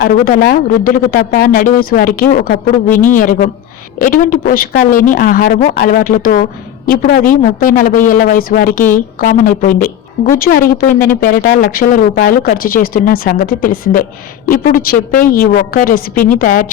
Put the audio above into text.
అరుగుదల వృద్ధులకు తప్ప నడి వయసు వారికి ఒకప్పుడు విని ఎరగం. ఎటువంటి పోషకాలు లేని ఆహారము అలవాట్లతో ఇప్పుడు అది 30-40 ఏళ్ల వయసు వారికి కామన్ అయిపోయింది. గుజ్జు అరిగిపోయిందని పేరట లక్షల రూపాయలు ఖర్చు చేస్తున్న సంగతి తెలిసిందే. ఇప్పుడు చెప్పే ఈ ఒక్క రెసిపీని తయారు